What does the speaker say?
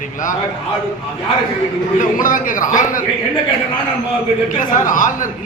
யாரை கேட்கறீங்க? இல்ல, உங்களை தான் கேக்குறேன். ஆளுநர் என்ன கேட்டேன் நான்? இல்ல சார், ஆளுநர்.